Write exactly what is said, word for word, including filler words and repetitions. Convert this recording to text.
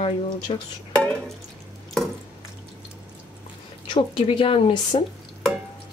Daha iyi olacak. Çok gibi gelmesin.